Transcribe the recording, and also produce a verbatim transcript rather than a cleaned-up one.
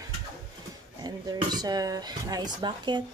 And there's a ice bucket.